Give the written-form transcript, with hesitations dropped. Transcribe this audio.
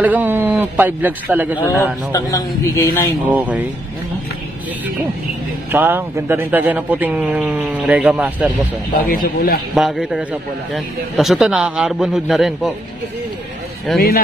Talagang 5 lugs talaga siya na ano. Stock ng EK9. Okay. Yan, no? Oh. Tsaka, ang ganda rin talaga ng puting Rega Master, boss. Ah. Bagay sa pula. Bagay talaga sa pula. Yan. Tapos ito, naka-carbon hood na rin po. Yan. May